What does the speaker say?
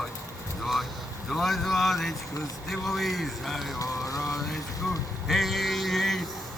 Звонь, звонь, дзвоничку, степовий жайвороночку, гей, гей.